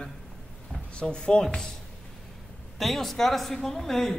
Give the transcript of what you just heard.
São fontes. Tem os caras que ficam no meio.